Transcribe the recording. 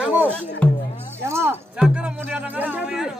ஏமா சக்கரை மூட்டையாட்டங்க.